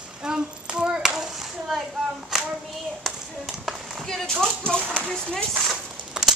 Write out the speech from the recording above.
For us to like, for me to get a GoPro for Christmas.